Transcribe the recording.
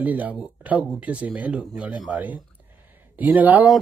လေ့လာဖို့အထောက်အကူဖြစ်စေမယ်လို့မျှော်လင့်ပါတယ်။ဒီနဂါးခေါင်း။